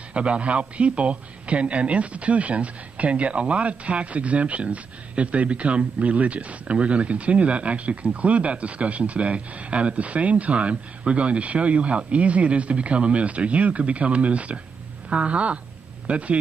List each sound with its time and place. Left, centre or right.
0.1 s a man's voice: right